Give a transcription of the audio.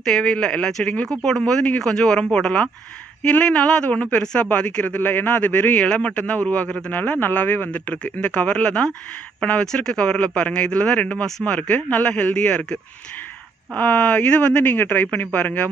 தேவையில்லை. எல்லா செடிங்களுக்கும் போடும்போது நீங்கள் கொஞ்சம் உரம் போடலாம், இல்லைனாலும் அது ஒன்றும் பெருசாக பாதிக்கிறது இல்லை. ஏன்னா அது வெறும் இலை மட்டும்தான் உருவாகிறதுனால நல்லாவே வந்துட்டுருக்கு. இந்த கவரில் தான் இப்போ நான் வச்சுருக்க கவரில் பாருங்கள், இதில் தான் 2 மாதமாக இருக்குது, நல்லா ஹெல்த்தியாக இருக்குது. இது வந்து நீங்கள் ட்ரை பண்ணி பாருங்கள்.